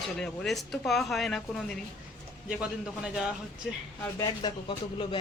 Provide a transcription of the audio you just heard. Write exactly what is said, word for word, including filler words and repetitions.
চলে যাবো। রেস্ট তো পাওয়া হয় না কোনো দিনই, যে কদিন দোকানে যাওয়া হচ্ছে। আর ব্যাগ দেখো কতগুলো ব্যাগ।